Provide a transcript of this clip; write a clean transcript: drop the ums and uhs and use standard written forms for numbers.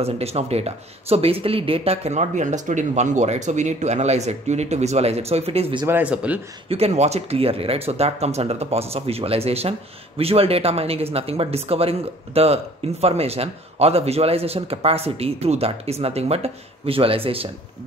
Presentation of data. So basically data cannot be understood in one go, right? So we need to analyze it, you need to visualize it. So if it is visualizable, you can watch it clearly, right? So that comes under the process of visualization. Visual data mining is nothing but discovering the information or the visualization capacity through that is nothing but visualization.